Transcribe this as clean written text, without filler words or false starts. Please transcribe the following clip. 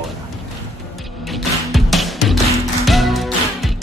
Hora.